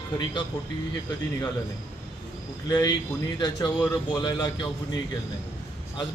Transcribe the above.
खरी का खोटी हे कधी निघालं नाही. कुठल्याही कुणी त्याच्यावर बोलायला किंवा कुणीही केलं नाही. आज.